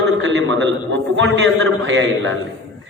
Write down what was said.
ಕಲಿ ಮೊದಲು. ಒಪ್ಕೊಂಡಿ ಅಂದ್ರೆ ಭಯ ಇಲ್ಲ ಅಲ್ಲಿ.